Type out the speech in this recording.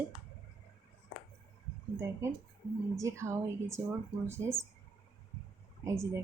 দেখেন নিজে খাওয়া হয়ে গেছে ওর পুরো শেষ। এই যে দেখেন।